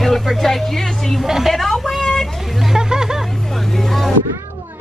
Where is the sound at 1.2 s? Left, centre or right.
Centre.